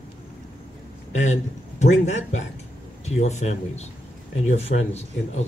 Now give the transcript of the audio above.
And bring that back to your families and your friends in other.